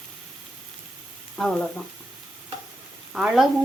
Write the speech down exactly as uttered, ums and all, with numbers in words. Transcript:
அவ்வளோதான். அளவும்.